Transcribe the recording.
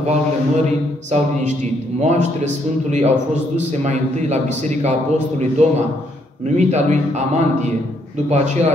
Valurile mării s-au liniștit. Moaștele Sfântului au fost duse mai întâi la Biserica Apostolului Toma, numita lui Amantie, după aceea.